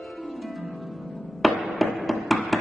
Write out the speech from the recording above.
(no speech)